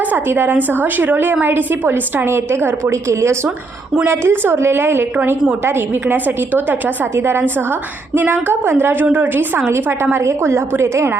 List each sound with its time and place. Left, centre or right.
0.0 s a woman's voice: right